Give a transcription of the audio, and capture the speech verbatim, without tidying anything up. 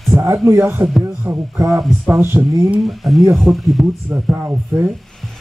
צעדנו יחד דרך ארוכה מספר שנים, אני אחות קיבוץ ואתה הרופא.